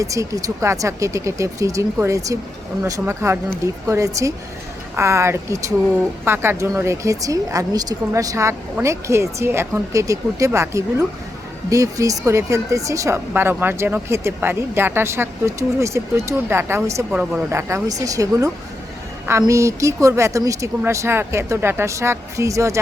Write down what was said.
কিছু কাঁচা কেটে কেটে ফ্রিজিং করেছি, অন্য সময় খাওয়ার জন্য ডিপ করেছি, আর কিছু পাকার জন্য রেখেছি। আর মিষ্টি কুমড়া শাক অনেক খেয়েছি, এখন কেটে কুটে বাকিগুলো ডিপ ফ্রিজ করে ফেলতেছি, সব 12 মাস যেন খেতে পারি। ডাঁটা শাক প্রচুর হয়েছে, প্রচুর ডাঁটা হয়েছে, বড় বড় ডাঁটা হয়েছে। সেগুলো আমি কি করবো, এত মিষ্টি কুমড়া শাক, এত ডাঁটা শাক ফ্রিজও।